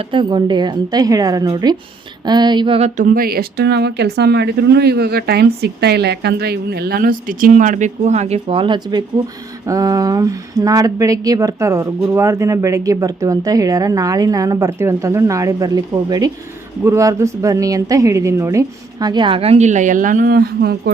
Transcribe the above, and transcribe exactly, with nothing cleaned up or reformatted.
ಮತ್ತು ಗೊಂಡೆ ಅಂತ ಹೇಳ್ಯಾರ ನೋಡ್ರಿ. ಇವಾಗ ತುಂಬ ಎಷ್ಟು ನಾವು ಕೆಲಸ ಮಾಡಿದ್ರೂ ಇವಾಗ ಟೈಮ್ ಸಿಗ್ತಾ ಇಲ್ಲ. ಯಾಕಂದರೆ ಇವನ್ನೆಲ್ಲನೂ ಸ್ಟಿಚಿಂಗ್ ಮಾಡಬೇಕು, ಹಾಗೆ ಫಾಲ್ ಹಚ್ಚಬೇಕು. ನಾಡ್ದು ಬೆಳಗ್ಗೆ ಬರ್ತಾರೆ ಅವರು, ಗುರುವಾರ ದಿನ ಬೆಳಗ್ಗೆ ಬರ್ತೀವಿ ಅಂತ ಹೇಳ್ಯಾರ. ನಾಳೆ ನಾನು ಬರ್ತೀವಿ ಅಂತಂದ್ರು ನಾಳೆ ಬರ್ಲಿಕ್ಕೆ ಹೋಗಬೇಡಿ, ಗುರುವಾರ ದಿವ್ಸ ಬನ್ನಿ ಅಂತ ಹೇಳಿದ್ದೀನಿ ನೋಡಿ. ಹಾಗೆ ಆಗಂಗಿಲ್ಲ ಎಲ್ಲನೂ.